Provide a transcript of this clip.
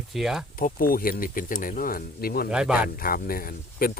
เสีย พ่อปู่เห็นนี่เป็นจังไดเนาะนิมนต์ หลายบาท อาจารย์ถามเนี่ยอันเป็น